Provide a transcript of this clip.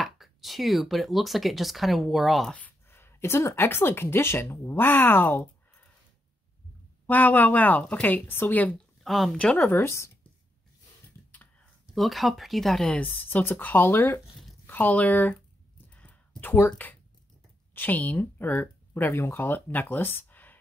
Too, but it looks like it just kind of wore off. It's in excellent condition. Wow. Wow, wow, wow. Okay, so we have Joan Rivers. Look how pretty that is. So it's a collar, torque chain, or whatever you want to call it, necklace.